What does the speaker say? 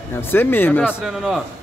É você mesmo. Cadê a trena nossa?